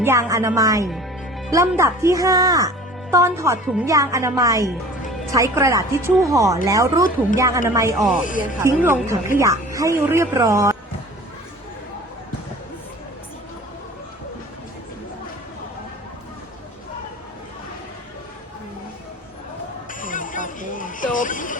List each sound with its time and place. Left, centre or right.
0.0 s speech: centre
8.2 s speech: left
8.6 s speech: centre
19.9 s music: left